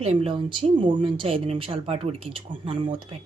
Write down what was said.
ఫ్లేమ్లో ఉంచి 3 నుంచి 5 నిమిషాల పాటు ఉడికించుకుంటున్నాను మూత పెట్టి.